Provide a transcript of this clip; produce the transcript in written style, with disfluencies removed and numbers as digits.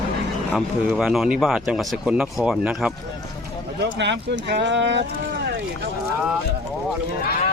อำเภอวานรนิวาสจังหวัดสกลนครนะครับ ยกน้ำขึ้นครับ